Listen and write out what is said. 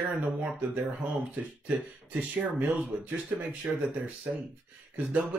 In the warmth of their homes, to share meals with, just to make sure that they're safe. Because nobody